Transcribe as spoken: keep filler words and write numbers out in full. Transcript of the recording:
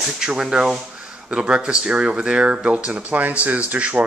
Picture window, little breakfast area over there, built-in appliances, dishwasher.